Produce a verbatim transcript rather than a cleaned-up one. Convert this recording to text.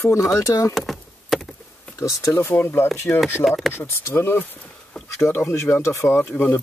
Telefonhalter. Das Telefon bleibt hier schlaggeschützt drinne, stört auch nicht während der Fahrt über eine